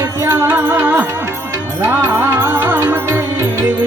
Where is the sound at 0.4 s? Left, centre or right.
Right.